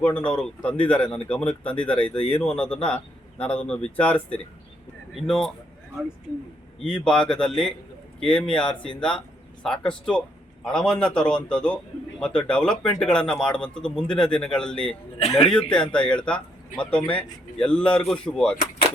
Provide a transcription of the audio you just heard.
ಶಿವಣ್ಣನವರು ತಂದಿದ್ದಾರೆ, ನನ್ನ ಗಮನಕ್ಕೆ ತಂದಿದ್ದಾರೆ. ಇದು ಏನು ಅನ್ನೋದನ್ನ ನಾನು ಅದನ್ನು ವಿಚಾರಿಸ್ತೀನಿ. ಇನ್ನು ಈ ಭಾಗದಲ್ಲಿ KMERCಯಿಂದ ಸಾಕಷ್ಟು ಹಣವನ್ನು ತರುವಂಥದ್ದು ಮತ್ತು ಡೆವಲಪ್ಮೆಂಟ್ಗಳನ್ನು ಮಾಡುವಂಥದ್ದು ಮುಂದಿನ ದಿನಗಳಲ್ಲಿ ನಡೆಯುತ್ತೆ ಅಂತ ಹೇಳ್ತಾ ಮತ್ತೊಮ್ಮೆ ಎಲ್ಲರಿಗೂ ಶುಭವಾಗಿ.